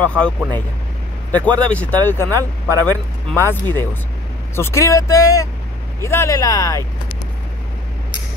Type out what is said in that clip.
Trabajado con ella. Recuerda visitar el canal para ver más videos. Suscríbete y dale like.